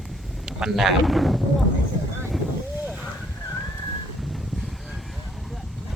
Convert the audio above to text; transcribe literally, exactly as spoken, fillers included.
มันน้ำ